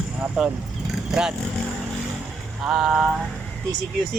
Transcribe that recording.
Mga tol. Brad. TCQC.